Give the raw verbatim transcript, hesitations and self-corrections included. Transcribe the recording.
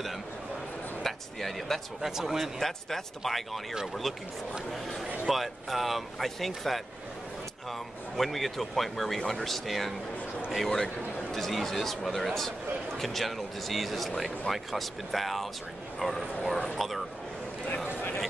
Them, that's the idea. That's what we want. That's a win, yeah. That's, that's the bygone era we're looking for. But um, I think that um, when we get to a point where we understand aortic diseases, whether it's congenital diseases like bicuspid valves or, or, or other uh,